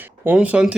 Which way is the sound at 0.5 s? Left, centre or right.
Right.